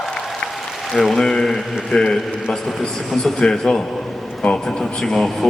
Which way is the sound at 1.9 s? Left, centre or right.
Centre.